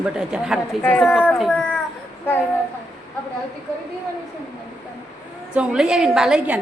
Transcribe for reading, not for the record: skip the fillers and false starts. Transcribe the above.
બટા અત્યારે સારું થઈ જશે, કપ થઈ ગયું. કાંઈ ન થાય, આપણે હલતી કરી દેવાની છે ને મારી દીકરાને. જો હું લઈ આવીને બા લઈ ગયા.